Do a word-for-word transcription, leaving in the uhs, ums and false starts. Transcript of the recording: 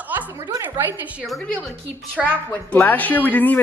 Awesome, we're doing it right this year. We're gonna be able to keep track with Last year we didn't even